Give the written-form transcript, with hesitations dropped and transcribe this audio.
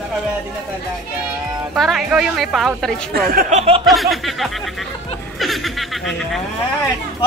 Naka-ready na talaga. Parang ikaw yung may pa-outreach program. Ayan.